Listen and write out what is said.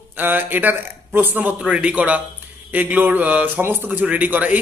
এটার প্রশ্নপত্র রেডি করা, এগুলোর সমস্ত কিছু রেডি করা, এই।